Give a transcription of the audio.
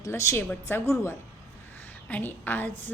शेवटचा गुरुवार आणि आज.